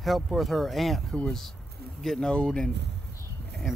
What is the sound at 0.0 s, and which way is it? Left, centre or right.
Speech, centre.